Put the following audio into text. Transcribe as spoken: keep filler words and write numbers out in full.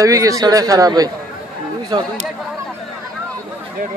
ویږي سړی خرابوي.